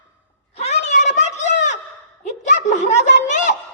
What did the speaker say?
खान येडबटला. इतक्यात महाराजांनी.